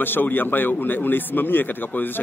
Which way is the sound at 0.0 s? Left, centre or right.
Left.